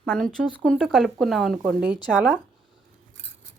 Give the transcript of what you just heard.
మనం చూసుకుంటూ కలుపుకున్నాం అనుకోండి, చాలా.